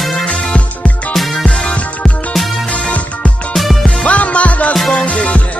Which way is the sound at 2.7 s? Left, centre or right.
Left.